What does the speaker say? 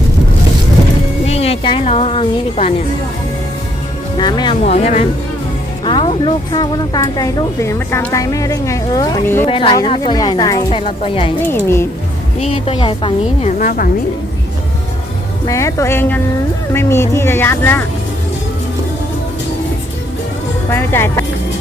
นี่ไงใจเราเอางี้ดีกว่าเนี่ย นะไม่เอาหมวกใช่ไหม เอาลูกชอบก็ต้องตามใจลูกสิไม่ตามใจแม่ได้ไงเออ วันนี้แฟนเราตัวใหญ่นะแฟนเราตัวใหญ่ นี่นี่ นี่ไงตัวใหญ่ฝั่งนี้เนี่ยมาฝั่งนี้ แม้ตัวเองยังไม่มีที่จะยัดแล้วไปจ่าย